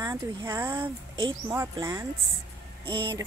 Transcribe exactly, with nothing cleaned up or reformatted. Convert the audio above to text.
And we have eight more plants and